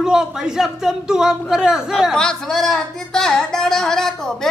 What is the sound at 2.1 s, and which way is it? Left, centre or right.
Speech, centre.